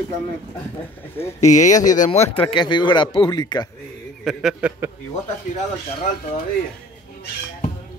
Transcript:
Y ella sí demuestra que es figura pública. Sí, sí. Y vos estás tirado al charral todavía.